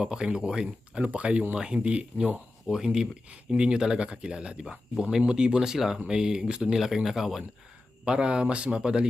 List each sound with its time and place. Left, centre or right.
0.0 s speech: centre
2.6 s speech: centre
8.0 s speech: centre